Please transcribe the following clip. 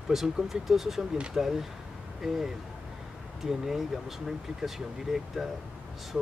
Pues un conflicto socioambiental tiene, digamos, una implicación directa.